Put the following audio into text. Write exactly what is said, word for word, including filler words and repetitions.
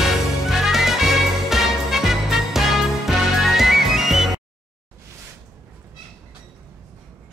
(no speech)